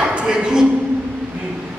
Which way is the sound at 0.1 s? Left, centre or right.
Centre.